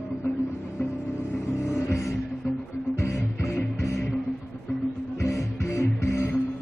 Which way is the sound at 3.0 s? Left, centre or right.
Left.